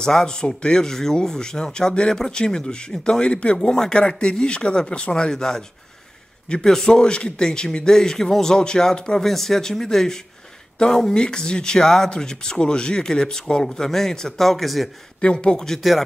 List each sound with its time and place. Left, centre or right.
0.0 s speech: centre
15.1 s speech: centre